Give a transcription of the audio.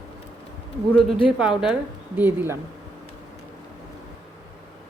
গুঁড়ো দুধের পাউডার দিয়ে দিলাম।